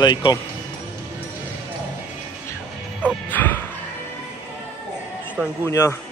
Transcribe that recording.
Lejko. Sztangunia.